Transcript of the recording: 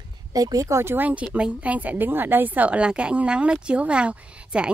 Đây quý cô chú anh chị mình, Thanh sẽ đứng ở đây sợ là cái ánh nắng nó chiếu vào sẽ.